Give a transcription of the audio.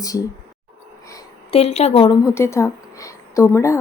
তেলটা গরম হতে থাক, তোমরা।